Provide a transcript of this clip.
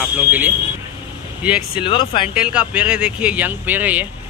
आप लोगों के लिए। ये एक सिल्वर फैंटेल का पेड़ है, देखिए यंग पेड़ है ये।